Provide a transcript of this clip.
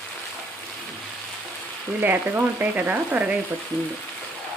ఇవి లేతగా ఉంటాయి కదా, త్వరగా అయిపోతుంది.